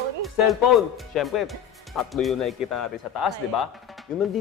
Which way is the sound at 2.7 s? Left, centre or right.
Left.